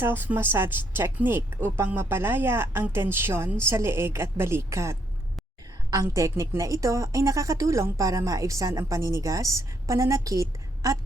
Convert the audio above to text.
Self-massage technique upang mapalaya ang tensyon sa leeg at balikat. Ang teknik na ito ay nakakatulong para maibsan ang paninigas, pananakit at